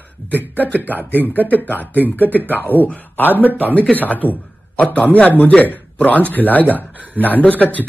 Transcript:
दिक्कत का दिंकत का दिंकत का ओ। आज मैं टॉमी के साथ हूँ और टॉमी आज मुझे प्रॉन्स खिलाएगा, नांडोस का चिकन।